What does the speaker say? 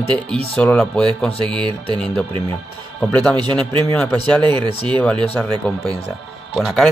Y solo la puedes conseguir teniendo premium. Completa misiones premium especiales y recibe valiosas recompensas. Bueno, acá.